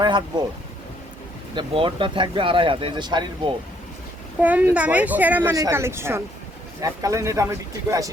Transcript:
2.5 হাত বোর্ড, এটা বোর্ডটা থাকবে 2.5 হাত। এই যে শাড়ির বোর্ড, কম দামে সেরা মানের কালেকশন। এককালীন এটা আমি বিক্রি করে 80।